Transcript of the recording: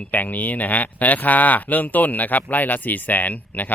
แปลงนี้นะฮะในราคาเริ่มต้นนะครับไร่ละ 400,000 นะครับ